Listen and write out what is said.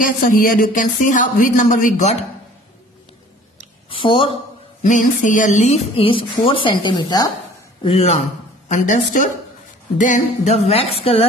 So here you can see how which number we got. 4 means here leaf is 4 centimeter long. Understood? Then the wax color.